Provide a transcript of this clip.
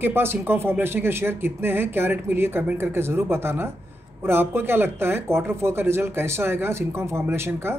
के पास Syncom formulation के share कितने हैं, क्या रेट में लिए, कमेंट करके ज़रूर बताना। और आपको क्या लगता है क्वार्टर 4 का रिजल्ट कैसा आएगा सिनकॉम फॉर्मुलेशन का,